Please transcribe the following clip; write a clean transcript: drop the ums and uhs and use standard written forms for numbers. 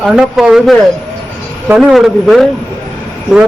ಅಣ್ಣಪ್ಪ ಅವರಿಗೆ ತಲೆ ಹೊಡೆದಿದೆ.